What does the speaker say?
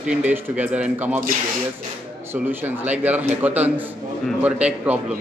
15 days together and come up with various solutions. Like there are hackathons for tech problems.